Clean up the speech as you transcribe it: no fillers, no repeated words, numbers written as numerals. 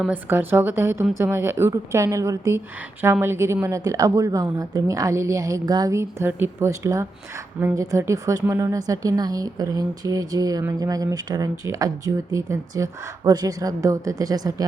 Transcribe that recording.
नमस्कार, स्वागत आहे तुमचं माझ्या यूट्यूब चॅनलवरती, श्यामलगिरी मनातील अबोल भावना. तर मी आलेली आहे गावी 31ला, म्हणजे 31 मनवण्यासाठी नाही, तर ह्यांची जे म्हणजे माझ्या मिस्टरांची आजी होती, त्यांचे वर्षश्राद्ध होतं, त्याच्यासाठी.